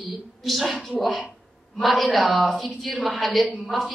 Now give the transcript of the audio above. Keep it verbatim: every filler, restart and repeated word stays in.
مش رح تروح، ما إلها في كثير محلات ما في.